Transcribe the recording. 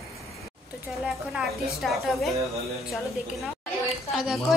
তো চলো এখন আরতি স্টার্ট হবে, চলো দেখে নাও। আর দেখো।